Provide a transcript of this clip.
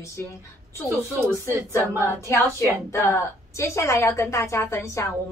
行住宿是怎么挑选的？接下来要跟大家分享我们。